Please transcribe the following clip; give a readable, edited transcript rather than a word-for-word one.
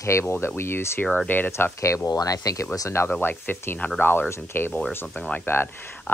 Cable that we use here, our DataTuff cable, and I think it was another like $1,500 in cable or something like that.